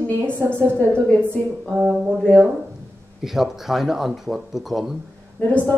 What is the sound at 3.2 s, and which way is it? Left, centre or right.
Speech, centre.